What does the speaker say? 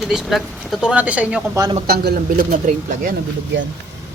Today's vlog, ituturo natin sa inyo kung paano magtanggal ng bilog na drain plug. Ayan, ang bilog yan.